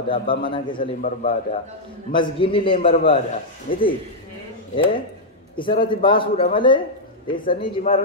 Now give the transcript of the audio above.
Abbaan manaa keessa illee hin barbaada. Masgiinni illee hin barbaada. Miti? Isarratti baasuudha malee teessanii jimaa.